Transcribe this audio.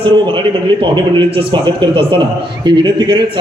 सर्व मराठी मंडळी, पाहुणे मंडळींचं स्वागत करत असताना मी विनंती करेल.